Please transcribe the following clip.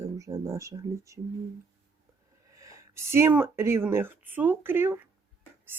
Це вже наша глічинія. Всім рівних цукрів.